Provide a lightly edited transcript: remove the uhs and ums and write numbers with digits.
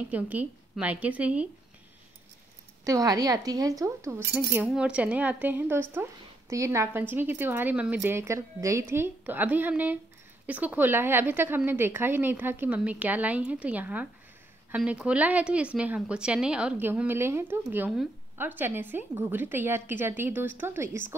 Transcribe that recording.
क्योंकि मायके से ही त्योहारी आती है तो उसमें गेहूं और चने आते हैं दोस्तों। तो ये नागपंचमी की त्योहारी मम्मी देकर गई थी, तो अभी हमने इसको खोला है। अभी तक हमने देखा ही नहीं था कि मम्मी क्या लाई हैं। तो यहाँ हमने खोला है तो इसमें हमको चने और गेहूं मिले हैं। तो गेहूं और चने से घुघरी तैयार की जाती है दोस्तों। तो इसको